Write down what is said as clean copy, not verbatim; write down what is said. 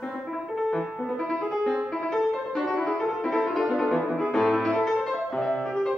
(no speech)